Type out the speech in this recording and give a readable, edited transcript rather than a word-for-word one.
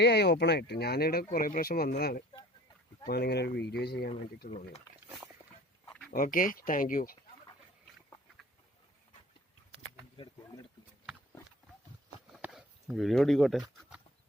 ആയി ഓപ്പൺ ആയിട്ട്. ഞാനിവിടെ കുറേ പ്രാവശ്യം വന്നതാണ്. ഇപ്പോൾ ഇങ്ങനെ ഒരു വീഡിയോ ചെയ്യാൻ വേണ്ടിയിട്ട് തോന്നിയത്. Okay, thank you. Video ഓടിക്കോട്ടെ.